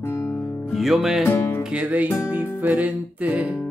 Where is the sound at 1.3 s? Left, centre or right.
Left.